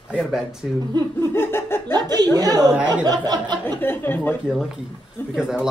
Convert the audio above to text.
I got a bag too. Lucky you. I get a bag. I'm lucky, lucky. Because I have a lot.